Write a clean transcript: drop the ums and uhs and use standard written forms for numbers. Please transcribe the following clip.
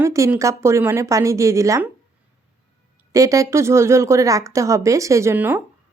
আমি 3 কাপ পরিমাণে পানি দিয়ে দিলাম। তো এটা একটু ঝোল ঝোল করে রাখতে হবে সেই জন্য।